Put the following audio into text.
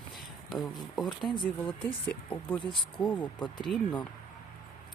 В гортензії волотисті обов'язково потрібно.